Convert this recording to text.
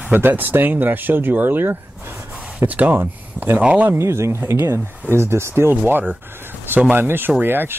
But that stain that I showed you earlier, it's gone. And all I'm using, again, is distilled water. So my initial reaction